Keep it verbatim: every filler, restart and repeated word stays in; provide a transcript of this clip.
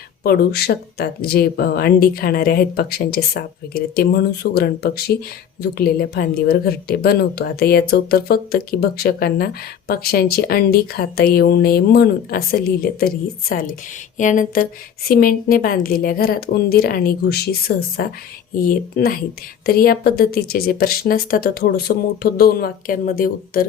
पडू शकतात, जे अंडी खाणारे आहेत पक्ष्यांचे साप वगैरे ते, म्हणून सुगरण पक्षी झुकलेल्या फांदीवर घरटे बनवतो. आता याचं उत्तर फक्त की भक्षकांना पक्ष्यांची अंडी खाता येऊ नये म्हणून असं लिहिलं तरीही चालेल. यानंतर सिमेंटने बांधलेल्या घरात उंदीर आणि घुशी सहसा येत नाहीत. तर या पद्धतीचे जे प्रश्न असतात, तर थोडंसं मोठं दोन वाक्यांमध्ये उत्तर.